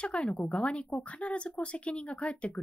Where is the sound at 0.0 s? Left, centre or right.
Left.